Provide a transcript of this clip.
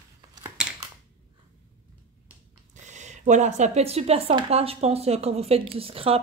Voilà, ça peut être super sympa, je pense, quand vous faites du scrap.